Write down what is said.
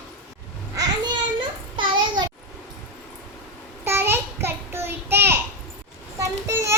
ಆನೆಯನ್ನು ತಡೆಗಟ್ಟುತ್ತೆ. ಕಂತಿಗೆ.